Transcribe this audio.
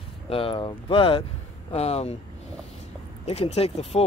But it can take the full